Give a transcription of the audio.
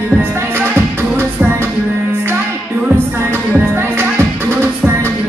leg, do the stanky leg, do the stanky leg, do the stanky.